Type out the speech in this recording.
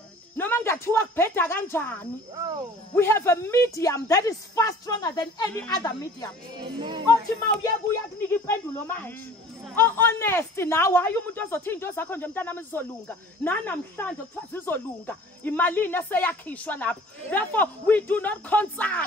Noma ngathiwa kubheda kanjani, we have a medium that is far stronger than any other medium. Othi mawuye kuya kunika impendulo manje. O-honest nawe, hayi umuntu ozothi into zakho nje mntanami zizolunga. Nanamhlanje kuthiwa zizolunga, imalini eseyakhishwa lapho. Therefore we do not consult.